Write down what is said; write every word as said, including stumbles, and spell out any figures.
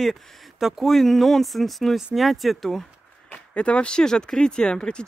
Такую нонсенсную снять эту. Это вообще же открытие практически.